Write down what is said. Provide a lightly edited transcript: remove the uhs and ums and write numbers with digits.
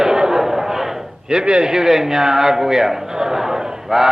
ဖြစ်ပျက်ရှုတဲ့ဉာဏ်အားကိုးရမှာဘာ။